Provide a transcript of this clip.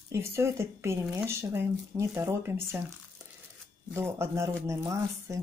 И все это перемешиваем, не торопимся, до однородной массы.